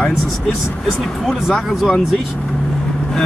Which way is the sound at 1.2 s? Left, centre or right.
Centre.